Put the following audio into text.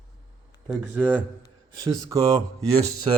Także wszystko jeszcze.